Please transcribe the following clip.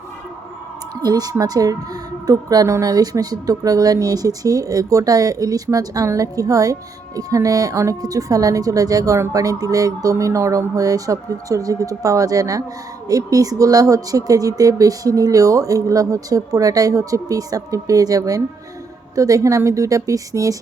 ইলিশ মাছের টুকরা, নোনা ইলিশ মাছের টুকরাগুলো নিয়ে এসেছি। গোটা ইলিশ মাছ আনলে কি হয়, এখানে অনেক কিছু ফেলানি চলে যায়, গরম পানি দিলে একদমই নরম হয়ে সব কিছু চলে যায়, কিছু পাওয়া যায় না। এই পিসগুলা হচ্ছে কেজিতে বেশি নিলেও এগুলো হচ্ছে পুরাটাই হচ্ছে পিস আপনি পেয়ে যাবেন। তো দেখেন আমি দুইটা পিস নিয়েছি।